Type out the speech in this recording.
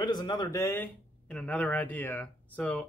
It is another day and another idea. So